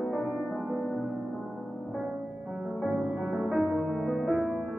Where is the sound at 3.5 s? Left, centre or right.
Centre.